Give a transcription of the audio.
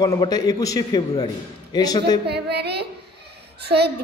নম্বরটা 21শে ফেব্রুয়ারি। এর সাথে ফেব্রুয়ারি শহীদ।